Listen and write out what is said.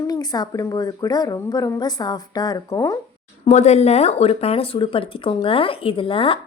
Evening சாப்பிடும்போது கூட ரொம்ப ரொம்ப சாஃப்டாக இருக்கும். முதல்ல ஒரு பேனை சூடுபடுத்திக்கோங்க. இதில்